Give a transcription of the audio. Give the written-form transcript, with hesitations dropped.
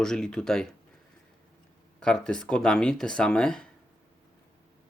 Włożyli tutaj karty z kodami, te same.